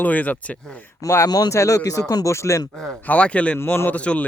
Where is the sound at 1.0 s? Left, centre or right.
Left.